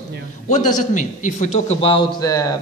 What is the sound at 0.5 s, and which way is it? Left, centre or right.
A man's voice, left.